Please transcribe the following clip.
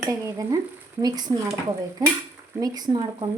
ನೀಟಾಗಿ ಇದನ್ನು ಮಿಕ್ಸ್ ಮಾಡ್ಕೋಬೇಕು. ಮಿಕ್ಸ್ ಮಾಡಿಕೊಂಡು.